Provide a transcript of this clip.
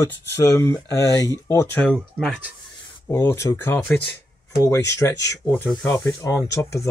Put some Automat or auto carpet, four-way stretch auto carpet on top of the